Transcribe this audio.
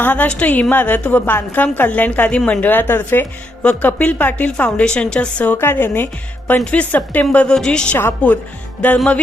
महाराष्ट्र इमारत व बांधकाम कल्याणकारी मंडळातर्फे व कपिल पाटील फाउंडेशनच्या सहकार्याने 25 सप्टेंबर रोजी शहापूर धर्मवीर.